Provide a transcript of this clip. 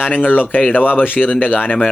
ഗാനങ്ങളിലൊക്കെ ഇടവ ബഷീറിന്റെ ഗാനമേള.